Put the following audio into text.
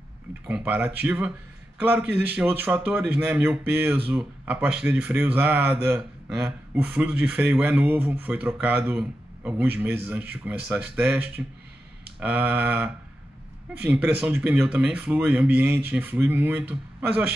Comparativa. Claro que existem outros fatores, né? Meu peso, a pastilha de freio usada, né? O fluido de freio é novo, foi trocado alguns meses antes de começar esse teste. Enfim, pressão de pneu também influi, ambiente influi muito, mas eu achei